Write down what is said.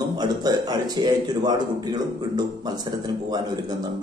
അടുത്ത ആഴ്ചയായിട്ട് ഒരുപാട് കുട്ടികളും വീണ്ടും മത്സരത്തിന് പോകാൻ ഒരുങ്ങുന്നുണ്ട്.